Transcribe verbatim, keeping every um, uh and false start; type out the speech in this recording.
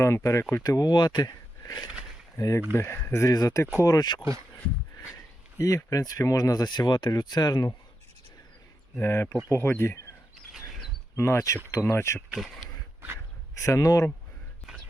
Перекультивувати, якби зрізати корочку. І, в принципі, можна засівати люцерну. Е, По погоді начебто, начебто все норм.